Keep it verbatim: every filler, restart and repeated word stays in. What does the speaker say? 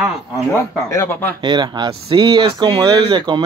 Era, era papá. Era, así es como debes de comer.